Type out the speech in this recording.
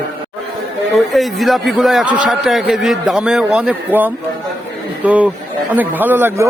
তো এই জিলাপিগুলো 160 টাকা কেজি, দামে অনেক কম, তো অনেক ভালো লাগলো।